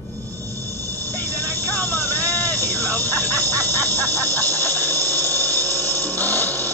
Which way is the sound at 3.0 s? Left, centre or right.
Left.